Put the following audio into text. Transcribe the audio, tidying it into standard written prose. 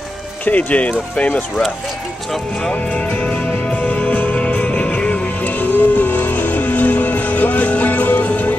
KJ, the famous ref. What's up, what's up?